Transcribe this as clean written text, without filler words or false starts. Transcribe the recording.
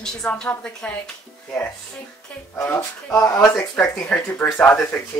She's on top of the cake. Yes. Cake, cake, cake, cake. I was expecting her to burst out of the cake.